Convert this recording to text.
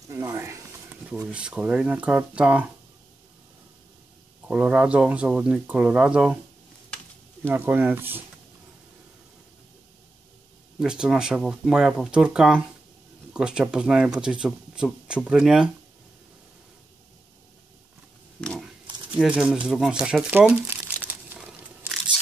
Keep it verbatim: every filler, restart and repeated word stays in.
No i tu jest kolejna karta. Colorado, zawodnik Colorado. I na koniec jest to nasza, moja powtórka. Gościa poznaję po tej czuprynie. No. Jedziemy z drugą saszetką.